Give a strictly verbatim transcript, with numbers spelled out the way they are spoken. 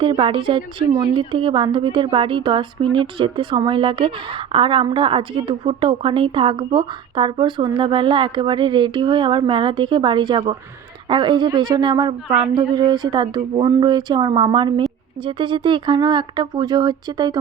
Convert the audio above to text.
বাড়ি যাচ্ছি। মন্দির থেকে বান্ধবীদের বাড়ি দশ মিনিট যেতে সময় লাগে। আর আমরা আজকে দুপুরটা ওখানেই থাকবো, তারপর সন্ধ্যাবেলা একেবারে রেডি হয়ে আবার মেলা দেখে বাড়ি যাব। আর এই যে পেছনে আমার বান্ধবী রয়েছে, তার দু বোন রয়েছে, আমার মামার মেয়ে। যেতে যেতে এখানেও একটা পুজো হচ্ছে, তাই।